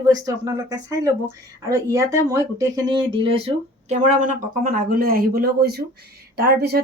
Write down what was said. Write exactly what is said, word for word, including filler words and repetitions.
বস্তু আপোনালোকে চাই ল'ব। আৰু ইয়াতে মই গোটেইখিনি দি লৈছোঁ। কেমেৰামেনক অকণমান আগলৈ আহিবলৈ কৈছোঁ। তাৰপিছত।